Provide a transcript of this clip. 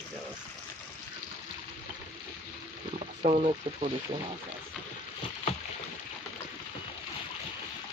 মাছ মনে হচ্ছে পড়েছে। মাছ আছে।